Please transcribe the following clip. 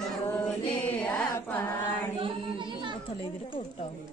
पानी।